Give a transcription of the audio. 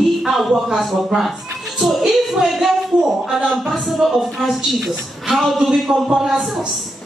We are workers for Christ. So if we're therefore an ambassador of Christ Jesus, how do we comport ourselves?